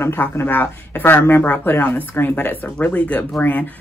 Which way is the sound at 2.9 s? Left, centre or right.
Left.